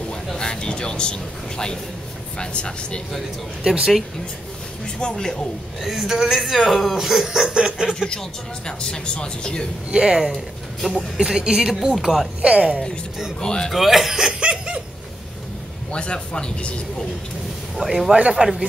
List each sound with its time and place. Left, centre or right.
0.4 s a sound: centre
2.3 s speech: left
5.2 s speech: centre
5.8 s speech: centre
8.6 s speech: centre
9.8 s speech: centre
10.3 s speech: centre
11.2 s speech: centre
12.4 s speech: right
13.4 s speech: left
13.7 s speech: centre
14.4 s laughter: right
15.9 s speech: left
17.7 s a man's voice: centre